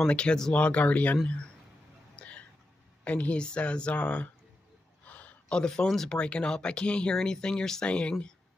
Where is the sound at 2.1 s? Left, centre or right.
Centre.